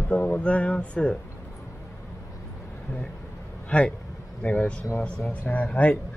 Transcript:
がとうございます。はい。お願いします。すいません。はい。